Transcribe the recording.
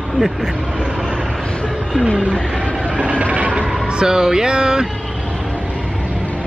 So yeah.